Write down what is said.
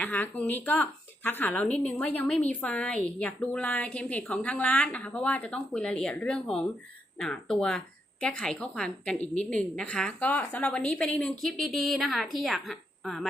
นะคะ ตรงนี้ก็ทักหาเรานิดนึงว่ายังไม่มีไฟล์อยากดูลาย template ของทางร้านนะคะ เพราะว่าจะต้องคุยรายละเอียดเรื่องของ ตัวแก้ไขข้อความกันอีกนิดนึงนะคะ ก็สำหรับวันนี้เป็นอีกหนึ่งคลิปดีๆนะคะ ที่อยากมา